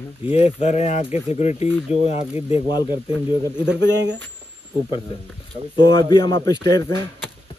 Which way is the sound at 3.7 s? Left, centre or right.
Right.